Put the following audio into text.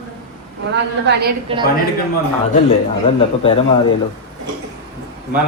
ഓളന്ന് പണിയെടുക്കണ. പണിയെടുക്കുമ്പോ. അതല്ലേ, അതല്ല, ഇപ്പൊ പെര മാറിയല്ലോ. ഉമ്മ.